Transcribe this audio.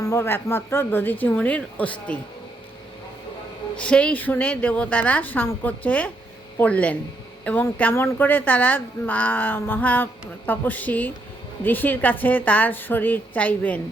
সম্ভব একমাত্র দধীচি মুনির অস্থি। সেই শুনে দেবতারা সংকোচে পড়লেন এবং কেমন করে তারা মহা তপস্বী ঋষির কাছে তার শরীর চাইবেন।